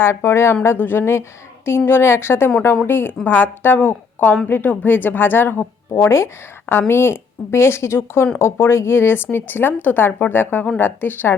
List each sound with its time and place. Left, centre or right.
0.0 s a woman's voice: left